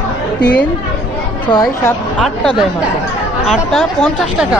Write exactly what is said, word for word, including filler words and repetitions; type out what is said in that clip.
তিন ছয় সাত আটটা দেয় মাত্র, আটটা পঞ্চাশ টাকা।